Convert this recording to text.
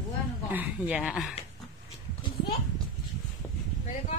Dạ.